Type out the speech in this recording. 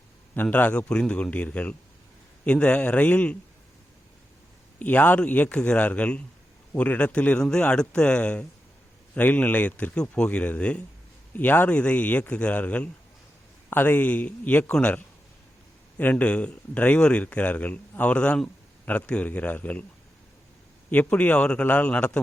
நன்றாக புரிந்து கொண்டீர்கள். இந்த ரயில் யார் இயக்குகிறார்கள்? ஒரு இடத்திலிருந்து அடுத்த ரயில் நிலையத்திற்கு போகிறது. யார் இதை இயக்குகிறார்கள்? அதை இயக்குனர், 2 டிரைவர் இருக்கிறார்கள், அவர்தான் நடத்தி வருகிறார்கள். எப்படி அவர்களால் நடத்த